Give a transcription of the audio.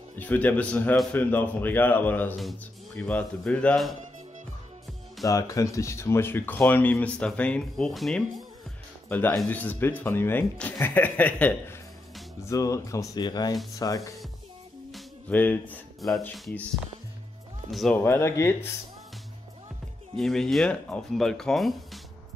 Ich würde ja ein bisschen höher filmen da auf dem Regal, aber da sind private Bilder. Da könnte ich zum Beispiel Call Me Mr. Vain hochnehmen, weil da ein süßes Bild von ihm hängt. So, kommst du hier rein, zack. Wild, Latschkis. So, weiter geht's. Gehen wir hier auf den Balkon.